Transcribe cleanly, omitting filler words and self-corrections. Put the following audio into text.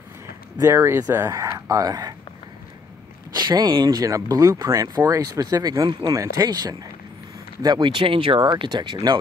There is a change in a blueprint for a specific implementation that we change our architecture. No,